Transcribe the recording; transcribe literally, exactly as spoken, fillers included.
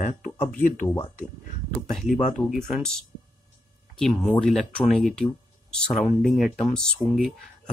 तो अब ये दो बातें, तो पहली बात होगी फ्रेंड्स कि more electronegative surrounding atoms होंगे।